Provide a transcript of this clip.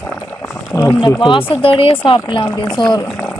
அந்த வாசத்தோடயே சாப்பிடலாம் அப்படியே சோறு.